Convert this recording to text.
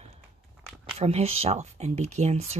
from his shelf and began